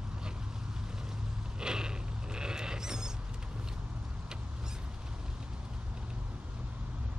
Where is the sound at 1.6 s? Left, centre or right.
Centre.